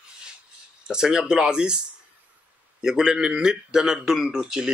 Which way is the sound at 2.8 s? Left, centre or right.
Centre.